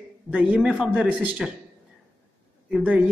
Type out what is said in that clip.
The EMF of the resistor, if the